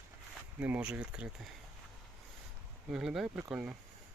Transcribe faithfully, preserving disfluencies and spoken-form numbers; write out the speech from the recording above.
Не можу відкрити. Виглядає прикольно.